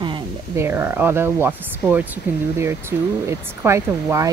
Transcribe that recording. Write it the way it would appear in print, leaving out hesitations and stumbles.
And there are other water sports you can do there too. It's quite a wide